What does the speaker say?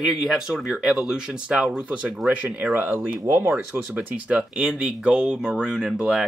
Here you have sort of your Evolution style Ruthless Aggression era Elite Walmart exclusive Batista in the gold, maroon, and black.